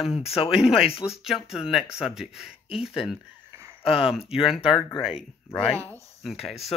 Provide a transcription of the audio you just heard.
So anyways, let's jump to the next subject. Ethan, you're in third grade, right? Yes. Okay, so